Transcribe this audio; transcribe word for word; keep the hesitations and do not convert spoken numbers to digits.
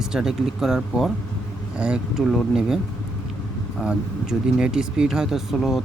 স্টার্টে click করার পর একটু লোড নেবে। আর যদি নেট স্পিড হয় তো স্লো।